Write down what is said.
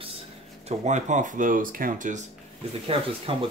To wipe off those counters, because the counters come with